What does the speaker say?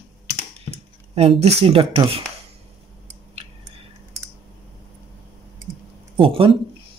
And this inductor open.